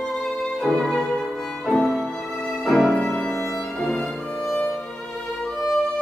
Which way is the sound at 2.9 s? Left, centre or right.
Centre.